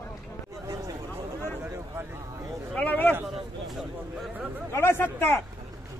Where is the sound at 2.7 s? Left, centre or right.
Centre.